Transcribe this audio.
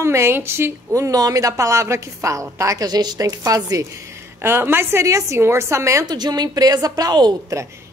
Realmente o nome da palavra que fala, tá? Que a gente tem que fazer. Mas seria assim, um orçamento de uma empresa para outra.